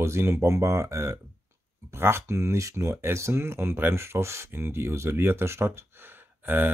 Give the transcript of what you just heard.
Rosin und Bomber brachten nicht nur Essen und Brennstoff in die isolierte Stadt.